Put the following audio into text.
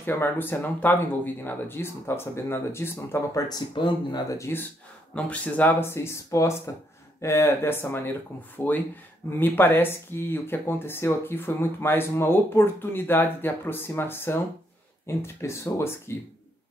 Que a Marlúcia não estava envolvida em nada disso, não estava sabendo nada disso, não estava participando de nada disso, não precisava ser exposta dessa maneira como foi. Me parece que o que aconteceu aqui foi muito mais uma oportunidade de aproximação entre pessoas que